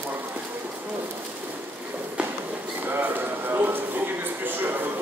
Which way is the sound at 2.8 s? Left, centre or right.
Right.